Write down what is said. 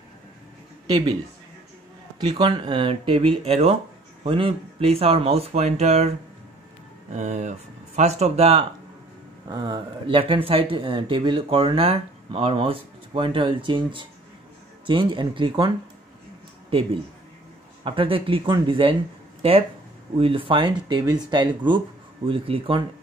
Table. Click on table arrow. When we place our mouse pointer first of the left hand side table corner, our mouse pointer will change and click on table. After that, click on design tab. We will find table style group. We will click on